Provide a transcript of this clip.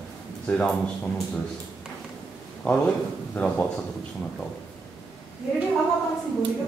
ձեր ամուսնուն ու ձեզ։ Կարող եք դրա բացատրությունը տալ։ Երևի հավատացին, որ իրոք։